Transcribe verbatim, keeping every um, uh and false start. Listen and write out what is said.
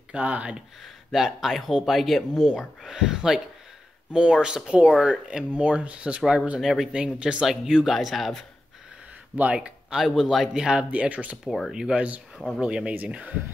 God that I hope I get more. Like, more support and more subscribers and everything, just like you guys have. Like, I would like to have the extra support. You guys are really amazing.